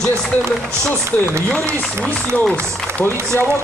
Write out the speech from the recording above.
26 Juris Misinus, Policja.